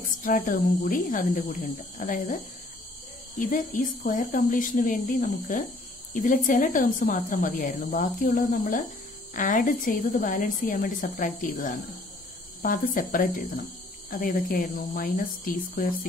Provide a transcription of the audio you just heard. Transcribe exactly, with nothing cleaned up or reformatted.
Extra ടേമും കൂടി അതിന്റെ കൂടെ ഉണ്ട്. അതായത് ഇത് ഈ സ്ക്വയർ കംപ്ലീഷന് വേണ്ടി നമുക്ക് ഇതിലെ ചില ടേംസ് മാത്രം മതിയായിരുന്നു, ബാക്കിയുള്ളത് നമ്മൾ ആഡ് ചെയ്തത് ബാലൻസ് ചെയ്യാൻ വേണ്ടി സബ്ട്രാക്ട് ചെയ്തതാണ്. അപ്പൊ അത് സെപ്പറേറ്റ് എഴുതണം. അത് ഏതൊക്കെയായിരുന്നു? Minus t square.